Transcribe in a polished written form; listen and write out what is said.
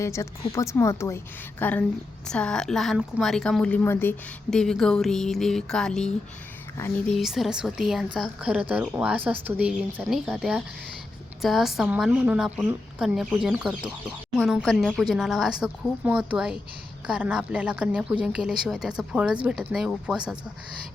याच्यात खूपच महत्त्व आहे, कारण लहान कुमारिका मुलीमध्ये देवी गौरी, देवी काली आणि देवी सरस्वती यांचा खरं तर वास असतो देवींचा, नाही का. त्याचा सन्मान म्हणून आपण कन्यापूजन करतो. म्हणून कन्यापूजनाला असं खूप महत्त्व आहे, कारण आपल्याला कन्यापूजन केल्याशिवाय त्याचं फळच भेटत नाही उपवासाचं.